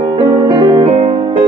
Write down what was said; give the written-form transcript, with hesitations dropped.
(no speech)